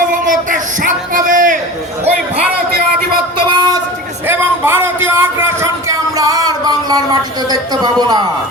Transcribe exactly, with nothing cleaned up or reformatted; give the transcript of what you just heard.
সার্বভৌমত্বের স্বাদ পাবে, ওই ভারতীয় আধিপত্যবাদ এবং ভারতীয় আগ্রাসনকে আমরা আর বাংলার মাটিতে দেখতে পাবো না।